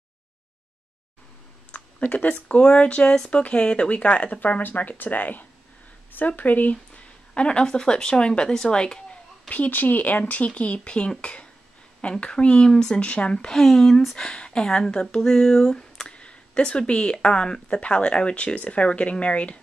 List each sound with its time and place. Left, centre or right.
1.7 s a sound: left
2.1 s speech: left
7.3 s speech: centre
9.5 s speech: left; by 13.6 s centre
13.6 s speech: centre
14.1 s speech: centre